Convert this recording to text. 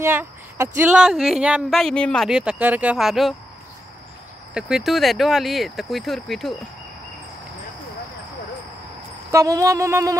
ညါ အစုလီၢ်ဂ့ၤညါ မ့ၢ်ဘၣ်ယမ့ၢ်မၤဒုးတကၢတကၢဖးဒိၣ်, တကွံထူၣ်သဲးဒိၣ်လံ တကွံထူၣ်တကွံထူၣ်, ကိးမိၢ်မိၢ်မိၢ်မိၢ်မိၢ်